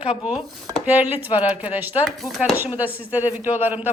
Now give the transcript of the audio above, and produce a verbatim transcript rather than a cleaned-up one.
Kabuğu, perlit var arkadaşlar. Bu karışımı da sizlere videolarımda